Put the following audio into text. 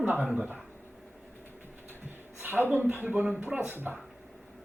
나가는 거다. 4번, 8번은 플러스다.